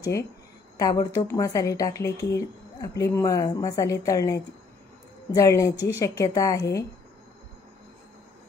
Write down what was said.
ताबडतोब मसाले टाकले की आपले मसाले जळण्याची शक्यता आहे.